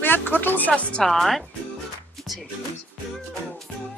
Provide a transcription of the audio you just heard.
We had cuddles last time. We did. Oh.